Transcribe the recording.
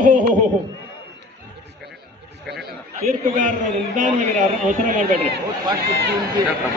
ತೀರ್ಪುಗಾರರು ನಿಧಾನವಾಗಿ, ಅವಸರ ಮಾಡಬೇಡ್ರಿ.